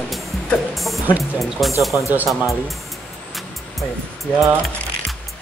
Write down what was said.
Dan konco-konco Samali. Apa ya? Ya.